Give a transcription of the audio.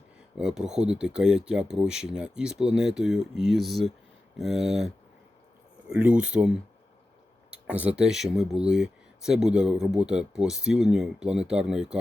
Проходити каяття, прощення і з планетою, і з людством за те, що ми були. Це буде робота по зціленню планетарної.